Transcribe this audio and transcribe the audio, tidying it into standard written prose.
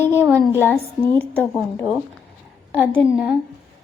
ಹೀಗೆ ಒಂದು ಗ್ಲಾಸ್ ನೀರು ತಗೊಂಡು ಅದನ್ನು.